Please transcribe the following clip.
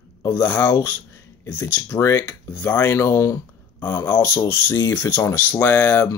of the house. If it's brick, vinyl, also see if it's on a slab.